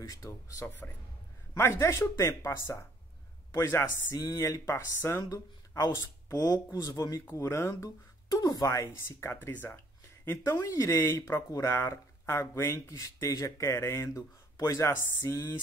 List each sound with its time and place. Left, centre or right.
0.0 s speech: left
7.2 s speech: left
10.4 s speech: left